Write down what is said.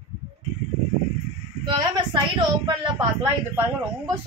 நம்ம சைடு ஓப்பன்ல பார்க்கலாம். இது பாருங்க, ரொம்ப.